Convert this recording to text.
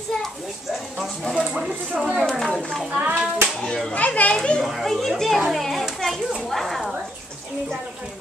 Hey, baby, what you doing? I saw you. Wow.